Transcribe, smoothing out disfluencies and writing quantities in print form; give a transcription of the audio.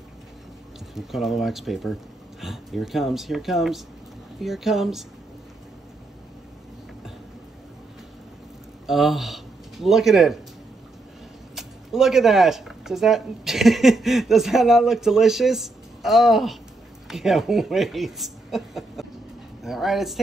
Cut all the wax paper. Here it comes, here it comes, here it comes. Oh, look at it. Look at that. Does that not look delicious? Oh, can't wait. All right, it's